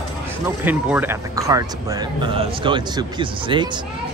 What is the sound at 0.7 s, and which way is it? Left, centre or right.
Speech, centre.